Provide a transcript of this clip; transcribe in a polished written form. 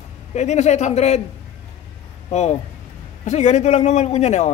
Pwede na sa 800. Oh. Kasi ganito lang naman po niyan eh. Oh.